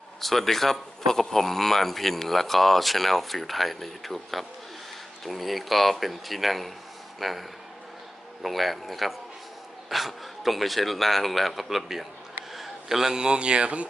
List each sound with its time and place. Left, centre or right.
0.2 s a man's voice: centre; by 13.8 s right